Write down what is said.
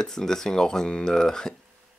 Und deswegen auch in